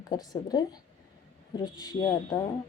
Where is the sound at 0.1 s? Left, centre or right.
Centre.